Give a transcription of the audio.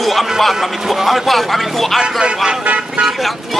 And mi walk pon mi toe, and mi walk pon mi toe, and girl walk. Mi heel and toe.